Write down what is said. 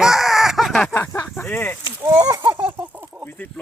นี่ โอ้ มี10 โล